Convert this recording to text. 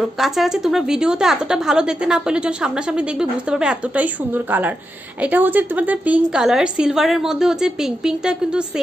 কাছাকাছি তোমরা ভিডিওতে এতটা ভালো দেখতে না পেলে যখন সামনাসামনি দেখবে বুঝতে পারবে এতটাই সুন্দর কালার। এটা হচ্ছে তোমাদের পিঙ্ক কালার, সিলভারের মধ্যে হচ্ছে পিঙ্ক, পিঙ্কটা কিন্তু।